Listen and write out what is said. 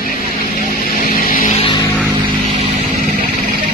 (no speech)